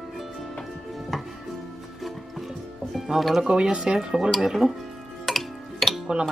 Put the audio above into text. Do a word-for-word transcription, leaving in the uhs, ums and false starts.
Ahora lo que voy a hacer es revolverlo con la